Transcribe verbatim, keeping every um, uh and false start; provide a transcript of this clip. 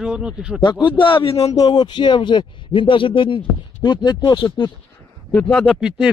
Горнути, що Та куди він он до вообще вже? Він даже до... Тут не то, що тут, тут треба піти.